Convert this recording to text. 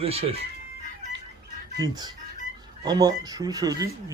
De şey Hint. Ama şunu söyleyeyim.